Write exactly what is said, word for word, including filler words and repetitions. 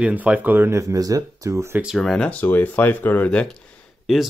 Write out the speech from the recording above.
In five color Niv-Mizzet to fix your mana, so a five color deck is.